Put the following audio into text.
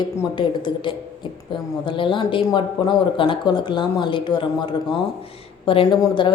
மட்டும் எடுத்துக்கிட்டேன். இப்போ முதல்லலாம் டிமார்ட் போனால் ஒரு கணக்கு வழக்கு இல்லாமல் அள்ளிட்டு வர மாதிரி இருக்கும். இப்போ 2-3 தடவை.